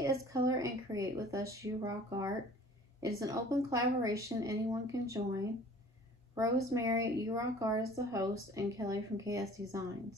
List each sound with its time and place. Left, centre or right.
0.0 s a woman's voice: centre